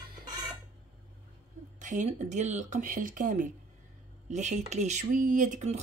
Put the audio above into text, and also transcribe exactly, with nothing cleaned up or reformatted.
طحين ديال القمح الكامل اللي حيت ليه شوية ديك.